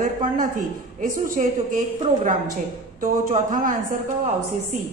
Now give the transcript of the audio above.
પણ નથી. એ શું છે? તો કે એક પ્રોગ્રામ છે. તો ચોથામાં આન્સર કયો આવશે? સી.